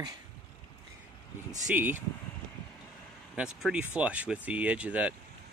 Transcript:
You can see that's pretty flush with the edge of that